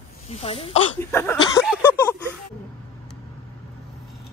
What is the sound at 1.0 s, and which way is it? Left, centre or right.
Speech, centre.